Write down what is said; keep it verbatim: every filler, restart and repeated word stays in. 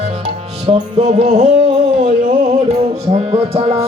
সঙ্গ বয়র সঙ্গ চালা।